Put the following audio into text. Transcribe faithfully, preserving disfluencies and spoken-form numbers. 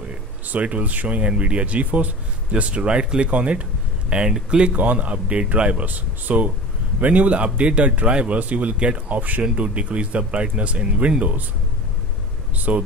So it will showing NVIDIA GeForce. Just right click on it and click on update drivers. So when you will update the drivers, you will get option to decrease the brightness in Windows. So